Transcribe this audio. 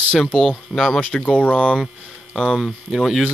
Simple, not much to go wrong. You know, it uses